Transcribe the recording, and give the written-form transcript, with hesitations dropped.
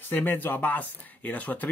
Sta in mezzo Abbas e la sua